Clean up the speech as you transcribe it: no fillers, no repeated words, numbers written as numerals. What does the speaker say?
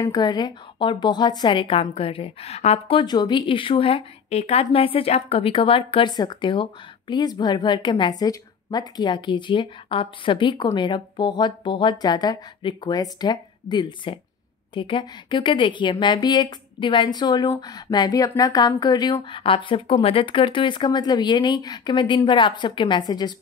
कर रहे हैं और बहुत सारे काम कर रहे हैं। आपको जो भी इशू है, एक आध मैसेज आप कभी कभार कर सकते हो, प्लीज़ भर भर के मैसेज मत किया कीजिए। आप सभी को मेरा बहुत बहुत ज़्यादा रिक्वेस्ट है दिल से, ठीक है। क्योंकि देखिए, मैं भी एक डिवाइन सोल हूँ, मैं भी अपना काम कर रही हूँ, आप सबको मदद करती हूँ। इसका मतलब ये नहीं कि मैं दिन भर आप सबके मैसेजेस।